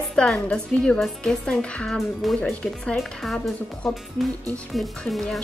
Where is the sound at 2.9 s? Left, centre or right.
Centre.